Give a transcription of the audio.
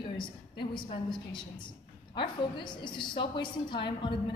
Than we spend with patients. Our focus is to stop wasting time on